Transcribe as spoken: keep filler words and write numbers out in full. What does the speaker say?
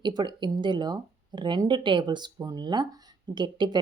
ఇప్పుడు ఇందులో రెండు టేబుల్ స్పూన్ల గట్టి.